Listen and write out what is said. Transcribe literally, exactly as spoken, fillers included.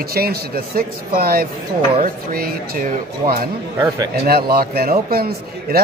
Changed it to six five four three two one. Perfect. And that lock then opens. It